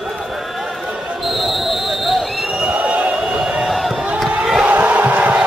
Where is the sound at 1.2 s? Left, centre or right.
Centre.